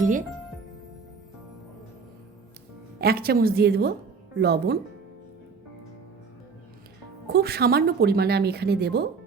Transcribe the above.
জিরে, 1 চামচ দিয়ে দেব লবণ। খুব সামান্য পরিমাণে আমি এখানে দেব।